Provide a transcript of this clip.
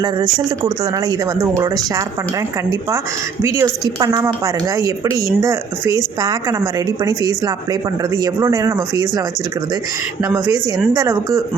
Result கொடுத்ததுனால இதை வந்து உங்களோட ஷேர் பண்ணுறேன். கண்டிப்பாக வீடியோ ஸ்கிப் பண்ணாமல் பாருங்கள். எப்படி இந்த ஃபேஸ் பேக்கை நம்ம ரெடி பண்ணி ஃபேஸில் அப்ளை பண்ணுறது, எவ்வளோ நேரம் நம்ம ஃபேஸில் வச்சுருக்கிறது, நம்ம ஃபேஸ் எந்த அளவுக்கு.